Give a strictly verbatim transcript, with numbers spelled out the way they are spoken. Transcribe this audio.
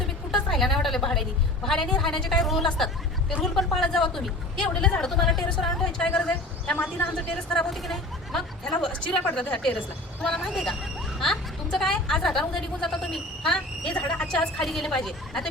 तुम्ही कुठंच राहिला नाही वाटायला भाड्याने. भाड्याने राहण्याचे काय रूल असतात, ते रूल पण पाळत जावा तुम्ही. एवढे झाडं तुम्हाला टेरेसवर आणून ठेवायची काय गरज आहे? ह्या मातीनं आमचं टेरेस खराब होते की नाही? मग ह्याला चिऱ्या पडतात ह्या टेरेसला, तुम्हाला माहिती आहे का? हा, तुमचं काय आज राहता उद्या निघून जाता तुम्ही. हा, हे झाडं आजच्या आज खाली गेले पाहिजे, नाही.